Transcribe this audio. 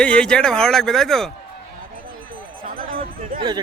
এই জায়গাটা ভালো লাগবে, তাই তো?